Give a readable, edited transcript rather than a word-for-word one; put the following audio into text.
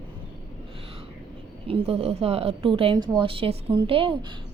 ఇంకో 2 times wash చేసుకుంటే.